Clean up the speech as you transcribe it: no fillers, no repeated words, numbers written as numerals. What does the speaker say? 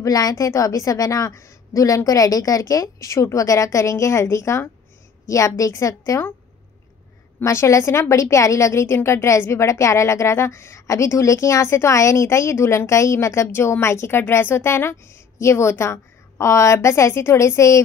बुलाए थे, तो अभी सब है ना दुल्हन को रेडी करके शूट वगैरह करेंगे हल्दी का। ये आप देख सकते हो, माशाल्लाह से ना बड़ी प्यारी लग रही थी, उनका ड्रेस भी बड़ा प्यारा लग रहा था। अभी दूल्हे के यहाँ से तो आया नहीं था, ये दुल्हन का ही मतलब जो मायके का ड्रेस होता है ना, ये वो था। और बस ऐसे थोड़े से।